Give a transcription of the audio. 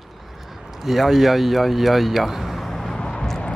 Ja, ja, ja, ja, ja.